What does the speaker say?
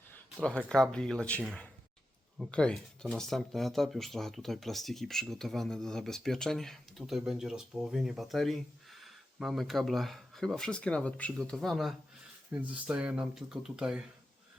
Trochę kabli i lecimy. Ok, to następny etap. Już trochę tutaj plastiki przygotowane do zabezpieczeń. Tutaj będzie rozpołowienie baterii. Mamy kable chyba wszystkie nawet przygotowane, więc zostaje nam tylko tutaj.